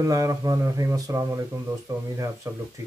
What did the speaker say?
बिस्मिल्लाहिर्रहमानिर्रहीम। अस्सलाम वालेकुम दोस्तों, उम्मीद है आप सब लोग ठीक।